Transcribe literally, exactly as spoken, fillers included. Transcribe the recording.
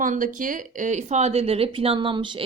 Zamandaki e, ifadeleri planlanmış.